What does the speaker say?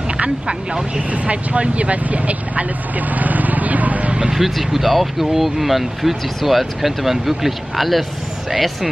Anfangen, glaube ich, ist es halt toll hier, weil es hier echt alles gibt irgendwie. Man fühlt sich gut aufgehoben, man fühlt sich so, als könnte man wirklich alles essen.